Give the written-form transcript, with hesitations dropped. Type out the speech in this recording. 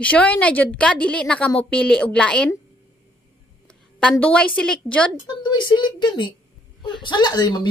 Sure na jud ka dili na ka mo pili og lain? Tanduay Select jud. Tanduay Select gani. Sala dai.